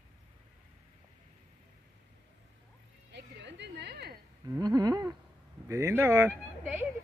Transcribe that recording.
É grande, né? Uhum. Bem da hora. Ideia de